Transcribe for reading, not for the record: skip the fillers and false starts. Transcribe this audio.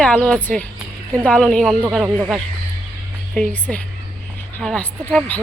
আলো আছে কিন্তু আলো নেই, অন্ধকার অন্ধকার হয়ে গেছে। আর রাস্তাটা ভালো।